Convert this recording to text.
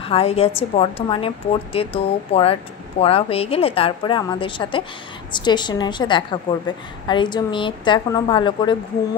ভাই গেছে বর্ধমানে পড়তে, তো পড়া পড়া হয়ে গেলে তারপরে আমাদের সাথে স্টেশনে এসে দেখা করবে। আর এই যে মেয়ের তো এখনও ভালো করে ঘুম।